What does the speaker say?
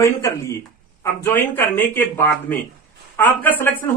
Join कर लिए। अब ज्वाइन करने के बाद में आपका सिलेक्शन।